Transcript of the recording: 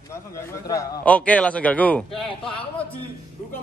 Oke, langsung ganggu. Aku mau dihukum.